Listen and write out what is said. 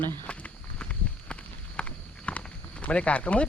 บรรยากาศก็มืด